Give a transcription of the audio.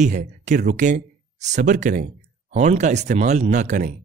है कि रुकें, सब्र करें, हॉर्न का इस्तेमाल ना करें।